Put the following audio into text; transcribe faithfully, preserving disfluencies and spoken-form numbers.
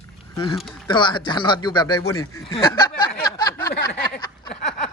แต่ว่าอาจารย์นอดอยู่แบบใดบุนี่ อยู่แบบไหน